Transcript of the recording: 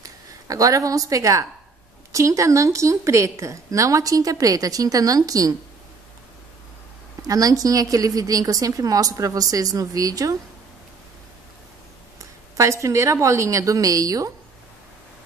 Agora, vamos pegar tinta nanquim preta, não a tinta preta, a tinta nanquim. A nanquim é aquele vidrinho que eu sempre mostro pra vocês no vídeo. Faz primeiro a bolinha do meio.